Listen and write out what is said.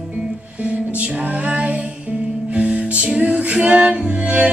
And try to connect.